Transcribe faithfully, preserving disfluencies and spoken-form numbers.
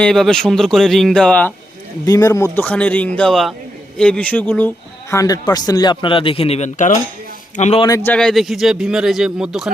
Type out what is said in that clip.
এইভাবে সুন্দর করে রিং দেওয়া, বিমের মধ্যখানে রিং দেওয়া, এই বিষয়গুলো হান্ড্রেড পার্সেন্টলি আপনারা দেখে নেবেন। কারণ আমরা অনেক জায়গায় দেখি যে বিমের এই যে মধ্যখানে।